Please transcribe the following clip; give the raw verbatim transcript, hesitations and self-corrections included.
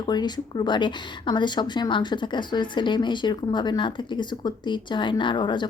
করিনি। শুক্রবারে আমাদের সবসময় মাংস থাকে, আসলে ছেলে মেয়ে সেরকমভাবে না থাকলে কিছু করতে ইচ্ছা হয় না। আর ওরা যখন